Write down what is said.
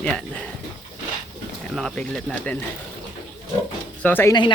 Yan. Yan mga piglet natin. So sa inahin.